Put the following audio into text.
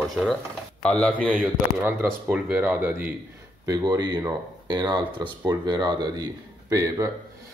Alla fine gli ho dato un'altra spolverata di pecorino e un'altra spolverata di pepe.